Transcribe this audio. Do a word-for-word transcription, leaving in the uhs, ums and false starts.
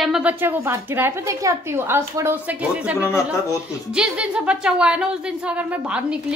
मैं बच्चे को बाहर किराए पे दे के आती हूँ, आस पड़ोस से किसी से भी बहुत कुछ बनाना आता है, बहुत कुछ। जिस दिन से बच्चा हुआ है ना उस दिन से अगर मैं बाहर निकली।